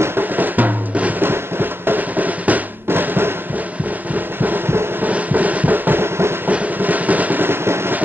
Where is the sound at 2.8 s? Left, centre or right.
Right.